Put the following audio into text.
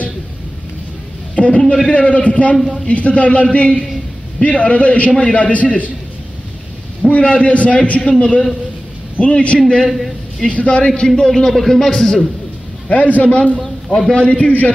Toplumları bir arada tutan iktidarlar değil, bir arada yaşama iradesidir. Bu iradeye sahip çıkılmalı. Bunun için de iktidarın kimde olduğuna bakılmaksızın her zaman adaleti yüceltmelidir.